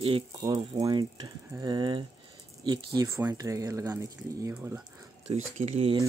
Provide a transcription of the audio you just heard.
एक और पॉइंट है, एक ये पॉइंट रह गया लगाने के लिए, ये वाला। तो इसके लिए।